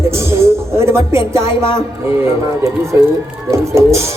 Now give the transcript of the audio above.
เดี๋ยวพี่ซื้อ เออเดี๋ยวมันเปลี่ยนใจมา มาเดี๋ยวพี่ซื้อ เดี๋ยวพี่ซื้อ